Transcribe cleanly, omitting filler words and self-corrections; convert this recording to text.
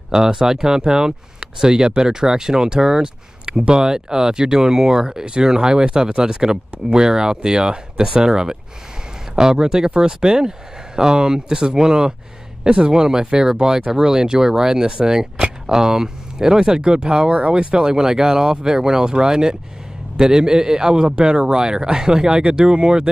side compound, so you got better traction on turns. But if you're doing highway stuff, it's not just gonna wear out the center of it. We're gonna take it for a spin. This is one of my favorite bikes. I really enjoy riding this thing. It always had good power. I always felt like when I got off of it or when I was riding it, that I was a better rider. Like I could do more things.